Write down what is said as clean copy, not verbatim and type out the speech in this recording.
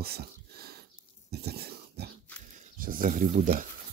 Этот, да. Сейчас загребу, да.